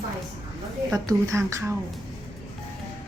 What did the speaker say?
ประตูทางเข้า